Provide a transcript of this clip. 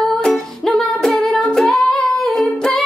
No, my baby don't play, play.